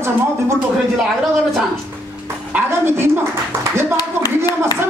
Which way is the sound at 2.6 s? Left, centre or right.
Right.